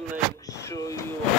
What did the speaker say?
Show you.